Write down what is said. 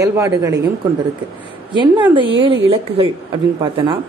செயல்பாடுகளையும் கொண்டிருக்கு. என்ன அந்த 7 இலக்குகள் அப்படின்னு பார்த்தோன்னா,